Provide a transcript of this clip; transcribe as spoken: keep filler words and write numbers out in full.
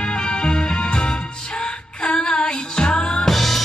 착한 아이처럼.